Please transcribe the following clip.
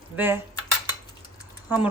Ve hamur.